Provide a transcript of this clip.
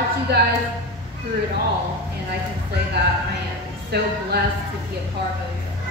You guys through it all, and I can say that I am so blessed to be a part of.